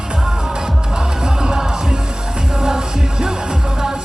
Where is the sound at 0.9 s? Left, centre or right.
Right.